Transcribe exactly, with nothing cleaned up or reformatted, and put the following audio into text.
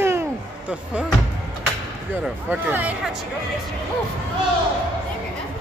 What the fuck? You got a fucking. I had Cheetos yesterday.